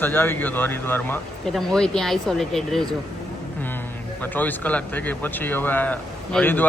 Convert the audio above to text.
જ આવી ગયો હતો હરિદ્વારમાં. કે તમે હોય ત્યાં આઇસોલેટેડ રહેજો. પણ 24 કલાક થઈ ગઈ પછી હવે હરિદ્વાર.